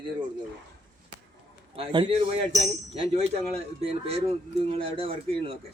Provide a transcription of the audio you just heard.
ആ എഞ്ചിനീയർ പോയി അടിച്ചാൽ ഞാൻ ചോദിച്ചാൽ നിങ്ങളെ പിന്നെ പേരും നിങ്ങൾ എവിടെ വർക്ക് ചെയ്യുന്നതൊക്കെ.